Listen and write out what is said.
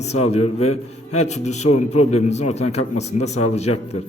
sağlıyor ve her türlü sorun probleminizin ortadan kalkmasını da sağlayacaktır.